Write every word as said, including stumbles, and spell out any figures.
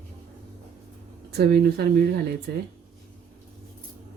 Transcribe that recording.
चवीनुसार मीठ घालायचं आहे.